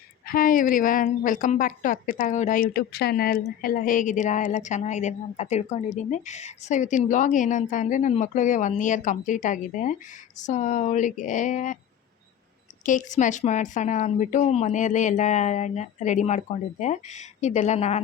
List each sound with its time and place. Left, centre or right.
0.3 s a woman's voice: left
12.8 s a woman's voice: left